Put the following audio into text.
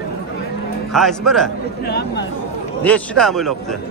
Qaysi biri? Nechidan bo'lyapti?